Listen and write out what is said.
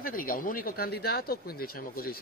Fedriga, un unico candidato, quindi diciamo così, si